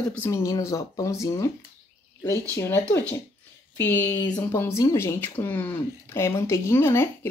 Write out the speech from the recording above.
Pros meninos, ó, pãozinho, leitinho, né, Tuti? Fiz um pãozinho, gente, com manteiguinha, né?